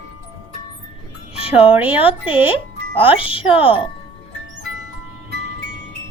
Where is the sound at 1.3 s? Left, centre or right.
Left.